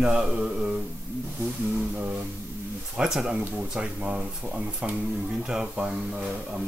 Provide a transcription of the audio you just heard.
Guten Freizeitangebot, sag ich mal, angefangen im Winter am